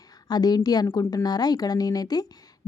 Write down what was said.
అదేంటి అనుకుంటున్నారా? ఇక్కడ నేనైతే